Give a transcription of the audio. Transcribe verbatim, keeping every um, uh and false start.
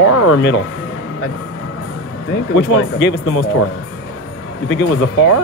Far or middle? I think it was like a Which one gave us the most torque? You think it was the far?